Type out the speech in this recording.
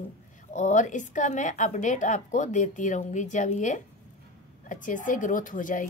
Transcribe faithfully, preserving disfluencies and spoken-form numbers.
और इसका मैं अपडेट आपको देती रहूँगी जब ये अच्छे से ग्रोथ हो जाएगी।